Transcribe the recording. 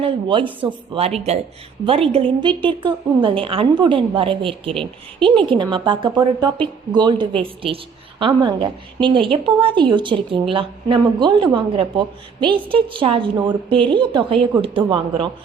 Voice of வரிகள், வரிகளின் வீட்டிற்கு உங்களை அன்புடன் வரவேற்கிறேன். இன்னைக்கு நம்ம பார்க்க போகிற topic gold wastage. ஆமாங்க, நீங்கள் எப்போவாவது யோசிச்சிருக்கீங்களா, நம்ம கோல்டு வாங்குறப்போ வேஸ்டேஜ் சார்ஜ்னு ஒரு பெரிய தொகையை கொடுத்து வாங்குகிறோம்.